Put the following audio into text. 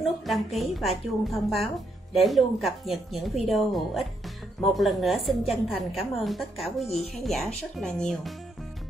Nút đăng ký và chuông thông báo để luôn cập nhật những video hữu ích. Một lần nữa xin chân thành cảm ơn tất cả quý vị khán giả rất là nhiều.